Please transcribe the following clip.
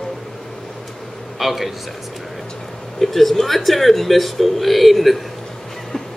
Okay, just asking. All right. It is my turn, Mr. Wayne.